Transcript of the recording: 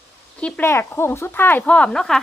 คลิปแรกโค้งสุดท้ายพร้อมเนาะค่ะ